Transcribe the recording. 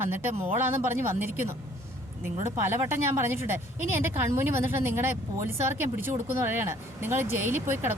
എന്നിട്ട് മോളാണെന്നും പറഞ്ഞ് വന്നിരിക്കുന്നു. നിങ്ങളോട് പലവട്ടം ഞാൻ പറഞ്ഞിട്ടുണ്ട്, ഇനി എന്റെ കൺമുന്നിൽ വന്നിട്ട് നിങ്ങളുടെ പോലീസുകാർക്ക് ഞാൻ പിടിച്ചു കൊടുക്കുന്നു പറയാണ്. നിങ്ങൾ ജയിലിൽ പോയി.